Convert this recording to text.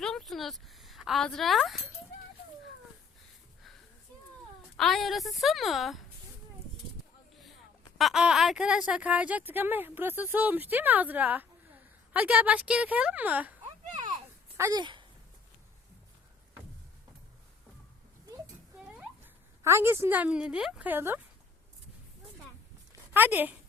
Biliyor musunuz? Azra? Ay orası su mu? Aa arkadaşlar kayacaktık ama burası su olmuş değil mi Azra? Hadi gel başka yere kayalım mı? Evet. Hadi. Hangisinden binelim? Kayalım. Buradan. Hadi.